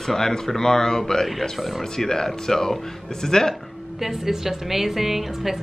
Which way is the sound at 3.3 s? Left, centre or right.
Left.